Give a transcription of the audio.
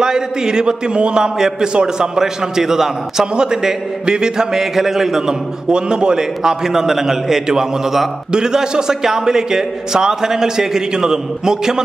923-ാം episode സംപ്രേഷണം ചെയ്തതാണ് സമൂഹത്തിന്റെ വിവിധ മേഖലകളിൽ നിന്നും ഒന്നുപോലെ അഭിനന്ദനങ്ങൾ ഏറ്റുവാങ്ങുന്നത്. ദുരിതാശ്വാസ ക്യാമ്പിലേക്ക് സാധനങ്ങൾ ശേഖരിക്കുന്നതും മുഖ്യമന്ത്രി